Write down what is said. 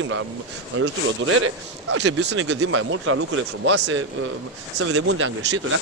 În ajutor o durere, ar trebui să ne gândim mai mult la lucrurile frumoase, să vedem unde am greșit.